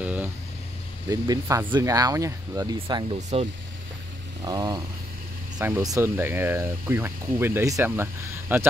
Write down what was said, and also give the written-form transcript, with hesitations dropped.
Đến bến phà Dương Áo nhé, giờ đi sang Đồ Sơn. Đó, sang Đồ Sơn để quy hoạch khu bên đấy xem là.